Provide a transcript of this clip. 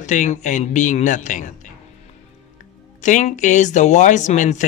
Nothing and being nothing. Think as the wise man.